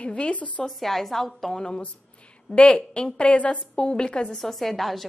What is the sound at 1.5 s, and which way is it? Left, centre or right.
A woman's voice, centre.